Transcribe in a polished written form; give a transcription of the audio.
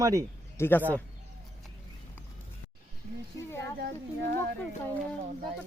মারি। ঠিক আছে। মক্কল পাই না।